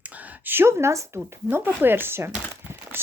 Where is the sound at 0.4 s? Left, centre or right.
Right.